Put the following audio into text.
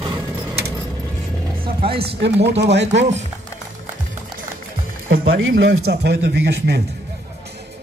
Erster Preis im Motorweitwurf. Und bei ihm läuft es ab heute wie geschmiert.